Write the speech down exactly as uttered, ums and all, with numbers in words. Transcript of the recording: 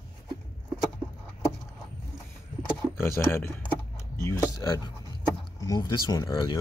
Because I had used, I'd moved this one earlier.